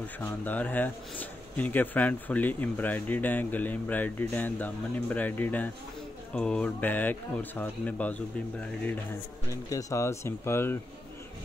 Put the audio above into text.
शानदार है। इनके front fully embroidered हैं, गले एम्ब्रॉयडर्ड हैं, दामन एम्ब्रॉयडर्ड हैं और बैक और साथ में बाजू भी एम्ब्रॉयडर्ड हैं। और इनके साथ सिंपल।